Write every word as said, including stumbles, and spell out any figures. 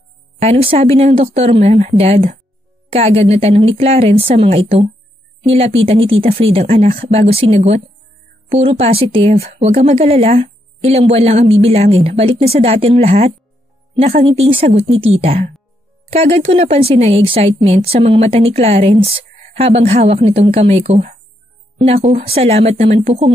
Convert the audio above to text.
Anong sabi ng doktor, ma'am, Dad? Kaagad na tanong ni Clarence sa mga ito. Nilapitan ni Tita Frida ang anak bago sinagot. Puro positive, huwag kang mag-alala. Ilang buwan lang ang bibilangin, balik na sa dati ang lahat. Nakangiting sagot ni Tita. Kaagad ko napansin ang excitement sa mga mata ni Clarence habang hawak nitong kamay ko. Naku, salamat naman po kung